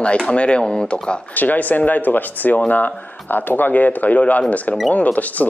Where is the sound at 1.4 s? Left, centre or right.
Left.